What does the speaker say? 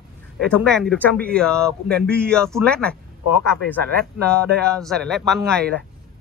Hệ thống đèn thì được trang bị cụm đèn bi full LED này, có cả về giải LED đây, giải đèn LED ban ngày này.